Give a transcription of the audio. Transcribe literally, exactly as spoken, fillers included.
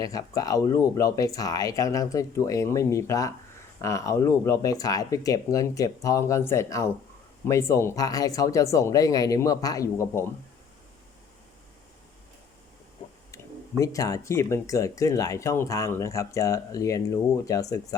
นะครับ ก็เอารูปเราไปขายทั้งทั้งที่ตัวเองไม่มีพระอ่าเอารูปเราไปขายไปเก็บเงินเก็บทองกันเสร็จเอาไม่ส่งพระให้เขาจะส่งได้ไงในเมื่อพระอยู่กับผม มิจฉาชีพมันเกิดขึ้นหลายช่องทางนะครับ จะเรียนรู้จะศึกษา